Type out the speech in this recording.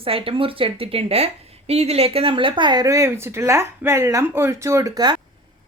ആയിട്ട് മുറിച്ചെടുത്തിട്ടുണ്ട്. ഇനി ഇതിലേക്ക് നമ്മൾ പയർ വേവിച്ചിട്ടുള്ള വെള്ളം ഒഴിച്ചു കൊടുക്കുക.